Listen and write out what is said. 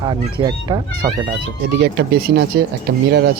আর নিচে একটা সকেট আছে। এদিকে একটা বেসিন আছে, একটা মিরর আছে।